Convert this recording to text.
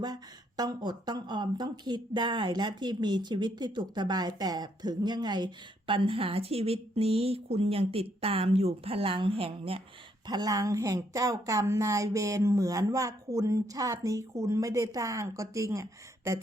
ว่าต้องอดต้องออมต้องคิดได้และที่มีชีวิตที่สุขสบายแต่ถึงยังไงปัญหาชีวิตนี้คุณยังติดตามอยู่พลังแห่งเนี่ยพลังแห่งเจ้ากรรมนายเวรเหมือนว่าคุณชาตินี้คุณไม่ได้สร้างก็จริงอ่ะแต่